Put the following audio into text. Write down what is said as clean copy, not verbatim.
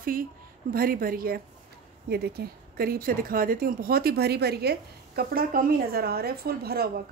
काफ़ी भरी भरी है। ये देखें, करीब से दिखा देती हूँ, बहुत ही भरी भरी है, कपड़ा कम ही नज़र आ रहा है, फुल भरा हुआ।